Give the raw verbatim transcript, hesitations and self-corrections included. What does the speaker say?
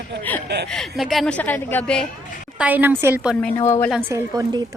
Nag-ano siya kagabi. Tayo ng cellphone, may nawawalang cellphone dito.